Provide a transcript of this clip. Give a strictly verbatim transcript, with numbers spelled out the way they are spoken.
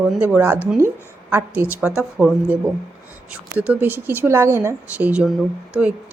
ফোড়ন দেবো রাঁধুনি আর তেজপাতা ফোড়ন দেবো। শুক্তো তো বেশি কিছু লাগে না, সেই জন্য তো।